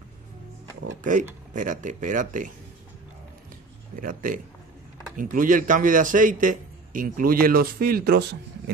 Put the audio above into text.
Ok, espérate, espérate. Espérate. Incluye el cambio de aceite, incluye los filtros.